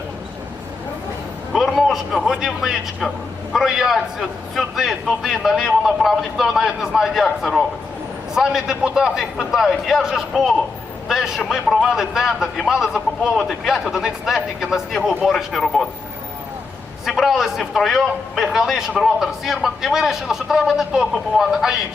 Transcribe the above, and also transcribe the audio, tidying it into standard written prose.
Кормушка, годівничка, кроять сюди, туди, наліво, направо, ніхто навіть не знає, як це робиться. Самі депутати їх питають, як же ж було те, що ми провели тендер і мали закуповувати 5 одиниць техніки на снігоуборочні роботи. Зібралися втроєм Михайлишин, Ротар, Сірман і вирішили, що треба не то купувати, а інше.